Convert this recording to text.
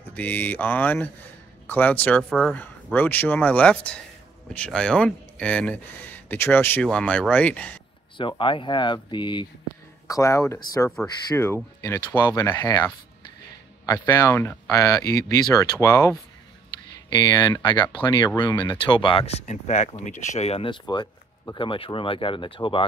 The On Cloudsurfer road shoe on my left, which I own, and the trail shoe on my right. So I have the Cloudsurfer shoe in a 12 and a half. I found these are a 12, and I got plenty of room in the toe box. In fact, let me just show you on this foot. Look how much room I got in the toe box.